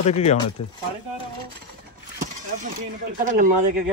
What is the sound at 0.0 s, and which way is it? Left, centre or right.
Speech, centre.